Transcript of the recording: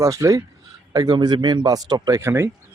আসলেই একদম এই যে মেন বাস স্টপটা এখানেই।